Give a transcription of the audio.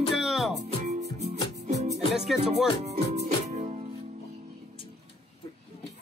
Down. And let's get to work.